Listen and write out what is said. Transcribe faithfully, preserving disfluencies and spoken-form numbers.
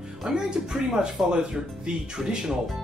I'm going to pretty much follow through the traditional.